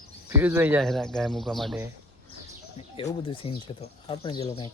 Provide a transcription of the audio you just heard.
Fuse વહી જાય ગાય મૂકવા માટે, એવું બધું સીન છે. તો આપણે ચલો કંઈક.